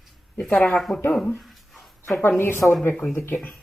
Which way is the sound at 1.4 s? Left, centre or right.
Centre.